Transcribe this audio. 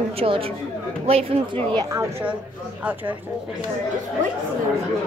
George, wait for him to do the outro to the video. Just wait for him.